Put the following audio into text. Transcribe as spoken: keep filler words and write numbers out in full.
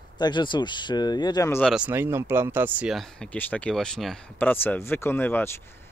Także cóż, jedziemy zaraz na inną plantację, jakieś takie właśnie prace wykonywać.